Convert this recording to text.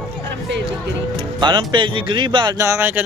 Parang pedigree. Parang pedigree ba? Nakakain ka.